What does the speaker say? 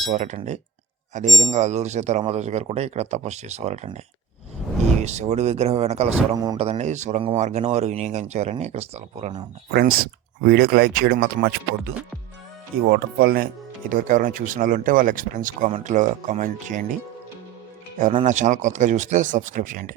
చేసేవారటండి. అదేవిధంగా అల్లూరి సీతారామరాజు గారు కూడా ఇక్కడ తపస్సు చేసేవారటండి. ఈ శివుడి విగ్రహం వెనకాల సొరంగం ఉంటుందండి. సొరంగ మార్గాన్ని వారు వినియోగించారని ఇక్కడ స్థల పురాణం ఉంది. ఫ్రెండ్స్, వీడియోకి లైక్ చేయడం మాత్రం మర్చిపోవద్దు. ఈ వాటర్ ఫాల్ని ఇదివరకు ఎవరైనా చూసిన వాళ్ళు ఉంటే వాళ్ళ ఎక్స్పీరియన్స్ కామెంట్లో కామెంట్ చేయండి. ఎవరైనా నా ఛానల్ కొత్తగా చూస్తే సబ్స్క్రైబ్ చేయండి.